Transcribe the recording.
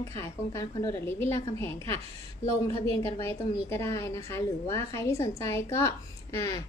ขายโครงการคอนโดเดอะลิฟวิ่งรามคำแหงค่ะ ลงทะเบียนกันไว้ตรงนี้ก็ได้นะคะ หรือว่าใครที่สนใจก็